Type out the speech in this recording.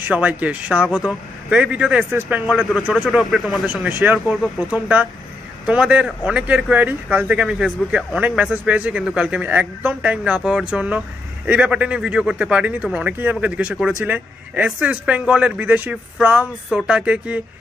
সবাইকে স্বাগত। তো এই ভিডিওতে এসসি ইস্ট বেঙ্গলের দুটো ছোটো ছোটো আপডেট তোমাদের সঙ্গে শেয়ার করব। প্রথমটা তোমাদের অনেকের কোয়ারি, কাল থেকে আমি ফেসবুকে অনেক মেসেজ পেয়েছি, কিন্তু কালকে আমি একদম টাইম না পাওয়ার জন্য এই ব্যাপারটা নিয়ে ভিডিও করতে পারিনি। তোমরা অনেকেই আমাকে জিজ্ঞাসা করেছিলে এসসি ইস্ট বেঙ্গলের বিদেশি ফ্রান্স সোটাকে কি